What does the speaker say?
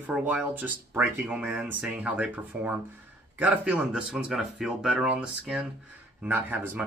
For a while, just breaking them in, seeing how they perform. Got a feeling this one's going to feel better on the skin and not have as much.